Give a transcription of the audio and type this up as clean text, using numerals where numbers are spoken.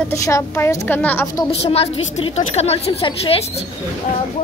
Это сейчас поездка на автобусе МАЗ 203.076.